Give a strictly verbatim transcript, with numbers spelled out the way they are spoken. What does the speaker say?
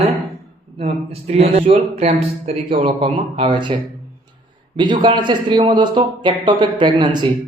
સ્ત્રીઓને menstrual cramps તરીકે ઓળખવામાં આવે છે. બીજું કારણ છે સ્ત્રીઓમાં દોસ્તો, એક્ટોપિક પ્રેગ્નન્સી.